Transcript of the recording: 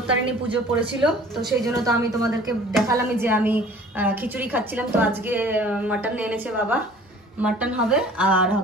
তারিণী পুজো পড়েছিল, তো সেই জন্য তো আমি তোমাদেরকে দেখালাম যে আমি খিচুড়ি খাচ্ছিলাম। তো আজকে মাটন এনেছে বাবা, মাটন হবে আর।